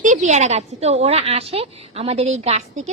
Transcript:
পেয়ারা গাছ। তো ওরা আসে আমাদের এই গাছ থেকে।